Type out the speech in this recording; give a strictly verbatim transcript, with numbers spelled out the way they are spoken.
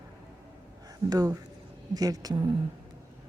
Był wielkim